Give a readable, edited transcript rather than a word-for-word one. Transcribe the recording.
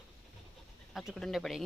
अब तो डंडे पड़ेंगे।